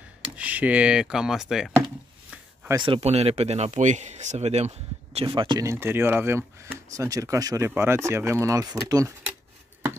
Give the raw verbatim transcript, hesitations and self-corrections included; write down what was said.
Și cam asta e. Hai să-l punem repede înapoi, să vedem ce face în interior. Avem, s-a încercat și o reparație, avem un alt furtun.